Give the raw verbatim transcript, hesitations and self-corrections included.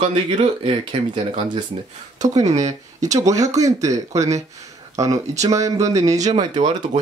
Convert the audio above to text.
換できる、えー、券みたいな感じですね。特にね、一応ごひゃくえんって、これね、あの、いちまん円分でにじゅうまいって割るとご